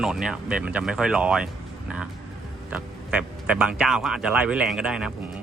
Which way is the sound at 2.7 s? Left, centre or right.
Centre.